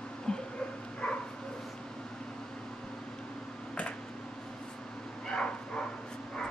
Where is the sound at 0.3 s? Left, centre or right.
Centre.